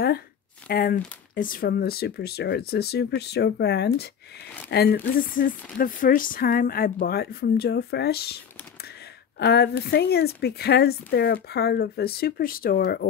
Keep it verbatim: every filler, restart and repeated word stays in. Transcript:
And it's from the Superstore. It's a Superstore brand. And this is the first time I bought from Joe Fresh. Uh, the thing is, because they're a part of a Superstore.